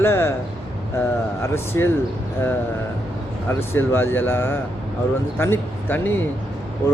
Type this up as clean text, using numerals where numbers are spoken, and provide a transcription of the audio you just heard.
அரசியல்வாதிகளாக அவர் வந்து தனி தனி ஒரு.